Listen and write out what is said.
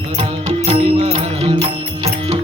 Shiv Har Har.